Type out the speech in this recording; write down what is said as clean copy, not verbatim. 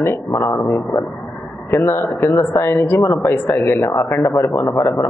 మనం అనుభవింపగలం. కింద స్థాయి నుంచి మనం పై స్థాయికి వెళ్ళాం. అఖండ పరిపూర్ణ పరబ్రహ్మ.